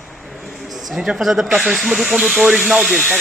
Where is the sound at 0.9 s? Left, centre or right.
Centre.